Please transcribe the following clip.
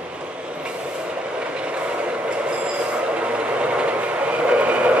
(no speech)